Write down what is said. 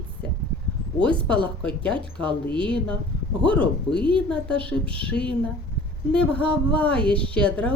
Ось палахкотять калина, горобина та шипшина. Не вгаває щедра.